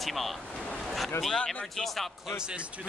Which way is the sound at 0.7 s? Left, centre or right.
Centre.